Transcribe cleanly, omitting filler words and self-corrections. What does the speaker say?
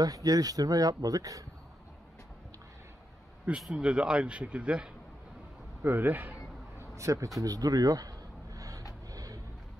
Geliştirme yapmadık. Üstünde de aynı şekilde böyle sepetimiz duruyor.